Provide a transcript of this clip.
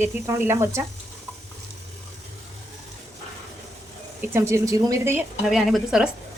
2થી 3 લીલા મરચાં, 1 ચમચી જેટલું જીરું ઉમેરી દઈએ અને હવે આને બધું સરસ.